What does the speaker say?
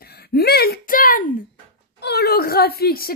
Meltan holographique, c'est